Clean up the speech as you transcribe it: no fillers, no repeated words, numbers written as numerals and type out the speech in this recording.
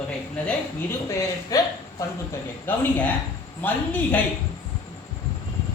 என்னது? இரு பெயரற்ற பண்புத்தொகை. கவனிங்க, மல்லிகை.